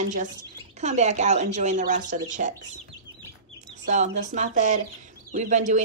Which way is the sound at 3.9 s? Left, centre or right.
Centre.